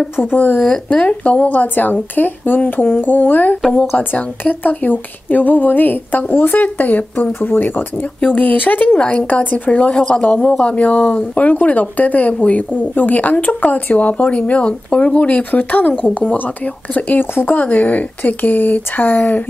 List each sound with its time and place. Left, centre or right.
0.1 s a woman's voice: left
0.8 s a woman's voice: left